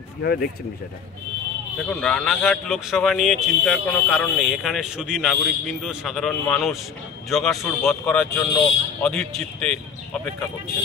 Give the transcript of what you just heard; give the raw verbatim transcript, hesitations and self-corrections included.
কীভাবে দেখছেন বিষয়টা? দেখুন, রানাঘাট লোকসভা নিয়ে চিন্তার কোনো কারণ নেই। এখানে সুধী নাগরিকবৃন্দ, সাধারণ মানুষ জগাসুর বধ করার জন্য অধীর চিত্তে অপেক্ষা করছেন।